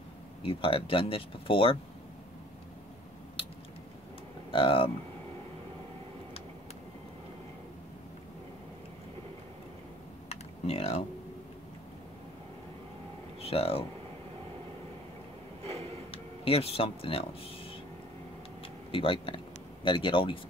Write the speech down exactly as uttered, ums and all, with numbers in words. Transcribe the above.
You probably have done this before. Um, you know. So, here's something else. Be right back. Gotta get all these